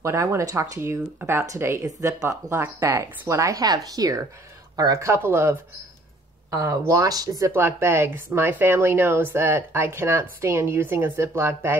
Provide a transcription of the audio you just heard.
What I want to talk to you about today is Ziploc bags. What I have here are a couple of washed Ziploc bags. My family knows that I cannot stand using a Ziploc bag.